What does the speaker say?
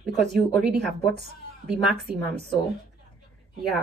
because you already have bought the maximum. So yeah.